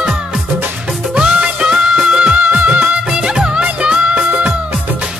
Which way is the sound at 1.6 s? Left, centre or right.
Centre.